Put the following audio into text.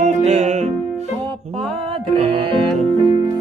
О, падре.